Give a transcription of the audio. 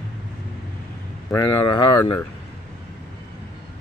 Ran out of hardener.